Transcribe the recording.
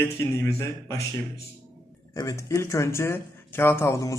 Etkinliğimize başlayabiliriz. Evet, ilk önce kağıt havlumuzu